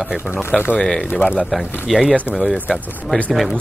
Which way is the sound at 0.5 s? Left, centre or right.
Centre.